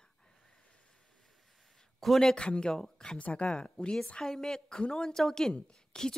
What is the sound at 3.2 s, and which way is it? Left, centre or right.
Speech, left.